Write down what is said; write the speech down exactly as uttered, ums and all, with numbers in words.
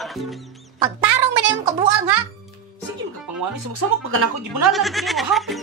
Pagtarong man imong kabuang ha. Sige magkapangwani, samok-samok pagka nako gibunalan ko nimo hapit.